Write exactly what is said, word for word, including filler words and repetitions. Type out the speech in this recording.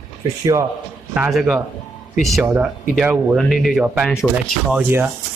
就需要拿这个最小的一点五的内六角扳手来调节。